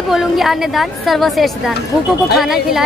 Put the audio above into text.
बोलूँगी अन्नदान सर्वश्रेष्ठ दान, भूखों को खाना खिलाएं।